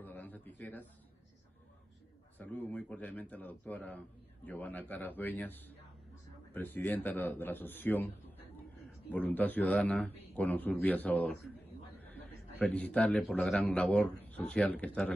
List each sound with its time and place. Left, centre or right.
0.0 s a sound: centre
2.3 s a man's voice: centre
9.1 s a man's voice: centre